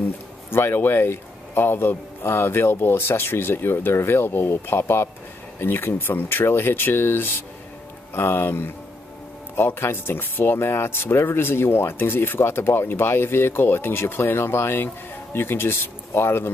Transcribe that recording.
Right away, all the available accessories that they're available will pop up, and you can, from trailer hitches, all kinds of things, floor mats, whatever it is that you want, things that you forgot to buy when you buy a vehicle or things you plan on buying, you can just order them.